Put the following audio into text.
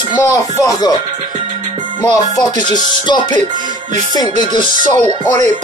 Motherfucker. Motherfuckers, just stop it. You think that you're so on it.